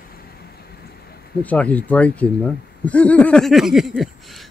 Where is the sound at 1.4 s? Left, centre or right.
Centre.